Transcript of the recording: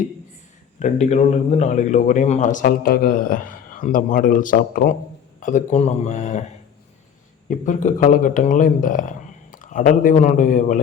2 கிலோலேருந்து 4 kilo வரையும் அசால்ட்டாக அந்த மாடுகள் சாப்பிட்ரும். அதுக்கும் நம்ம இப்போ இருக்க காலகட்டங்களில் இந்த அடர் தீவனோடைய விலை.